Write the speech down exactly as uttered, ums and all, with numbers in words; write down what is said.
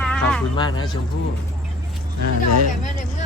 ขอบคุณมากนะชมพู่ อ่าเดี๋ยว